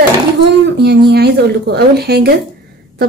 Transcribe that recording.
بيهم يعني عايزه أقول لكم أول حاجة.